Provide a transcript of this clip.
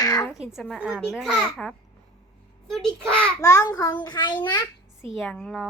นี้น้องคินจะมาอ่านเรื่องอะไรครับ สวัสดีค่ะร้องของใครนะ เสียงร้